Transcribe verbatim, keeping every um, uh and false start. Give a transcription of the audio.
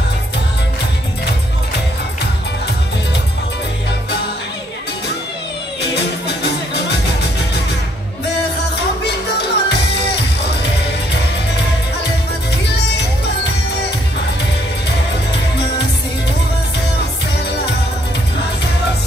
ואיך החום פתאום עולה, הלב מתחיל להתמלא, מה הסיבוב הזה עושה לה?